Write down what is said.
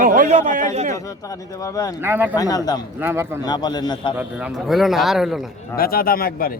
10,000 টাকা নিতে পারবেন? ফাইনাল দাম। না, পারতাম না। না পারলেন না স্যার। হইলো না, আর হইলো না। বেচা দাম একবারে।